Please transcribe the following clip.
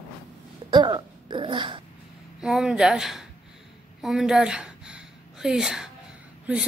Mom and Dad. Mom and Dad, please, please.